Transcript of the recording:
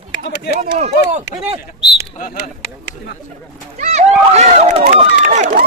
Number 10.